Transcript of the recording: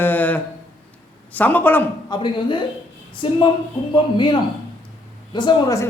சமபலம் அப்படிங்கிறது சிம்மம், கும்பம், மீனம், ரிஷபம் ராசியில்.